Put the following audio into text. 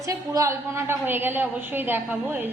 পুরো আলপনাটা হয়ে গেলে অবশ্যই দেখাবো। এই।